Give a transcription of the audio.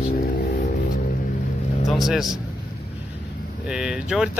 Entonces, yo ahorita